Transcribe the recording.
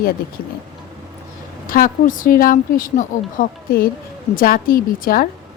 দেখিলেন। ঠাকুর শ্রীরামকৃষ্ণ ও ভক্তের জাতি বিচার।